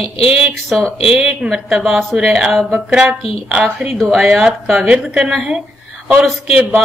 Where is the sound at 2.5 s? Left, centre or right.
Centre.